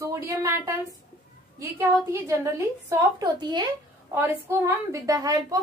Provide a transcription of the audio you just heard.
Sodium metals. ये क्या होती है? जनरली सॉफ्ट होती है और इसको हम with the help of